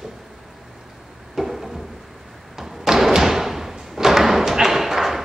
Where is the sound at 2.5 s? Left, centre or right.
Centre.